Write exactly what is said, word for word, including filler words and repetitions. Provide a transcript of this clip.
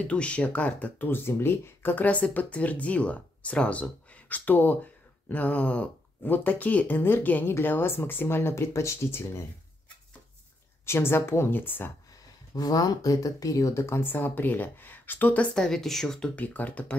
Предыдущая карта Туз Земли как раз и подтвердила сразу, что э, вот такие энергии, они для вас максимально предпочтительные, чем запомнится вам этот период до конца апреля. Что-то ставит еще в тупик карта.